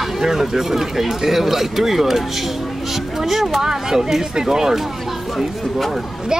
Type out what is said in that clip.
They're in a different cage. It was like three of us. Wonder why. So he's the guard. He's the guard.